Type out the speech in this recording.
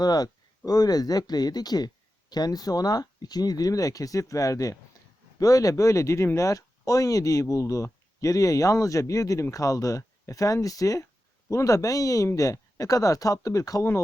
Alarak öyle zevkle yedi ki kendisi ona ikinci dilimi de kesip verdi. Böyle böyle dilimler 17'yi buldu. Geriye yalnızca bir dilim kaldı. Efendisi, "Bunu da ben yiyeyim de ne kadar tatlı bir kavun.